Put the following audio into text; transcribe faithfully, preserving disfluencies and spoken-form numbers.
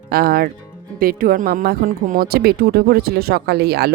আর বেটু আর মাম্মা এখন ঘুমোচ্ছে। বেটু উঠে পড়েছিল সকালেই, আলো।